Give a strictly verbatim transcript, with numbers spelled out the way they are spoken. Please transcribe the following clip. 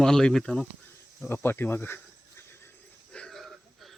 आणलंय मित्रांनो, बघा पाठीमागं.